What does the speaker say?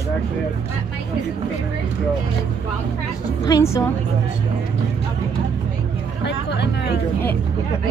Heinz, oh. Ay ko, emerald. Eh.